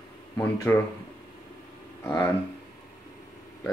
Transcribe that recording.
Monitor and.